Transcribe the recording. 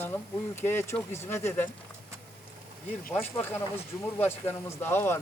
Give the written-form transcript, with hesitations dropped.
Bu ülkeye çok hizmet eden bir başbakanımız, cumhurbaşkanımız daha var.